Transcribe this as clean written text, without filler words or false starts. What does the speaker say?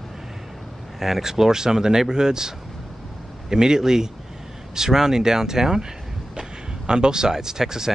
and explore some of the neighborhoods immediately surrounding downtown on both sides, Texas